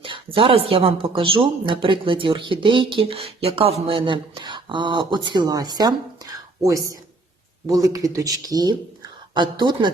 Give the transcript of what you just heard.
Зараз я вам покажу на прикладі орхідейки, яка в мене оцвілася. Ось були квіточки, а тут на